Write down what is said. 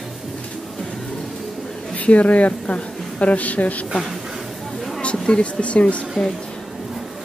Феррерка, Рошешка. 475.